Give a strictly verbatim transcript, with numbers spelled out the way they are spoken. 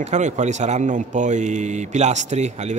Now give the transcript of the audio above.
E quali saranno un po' i pilastri a livello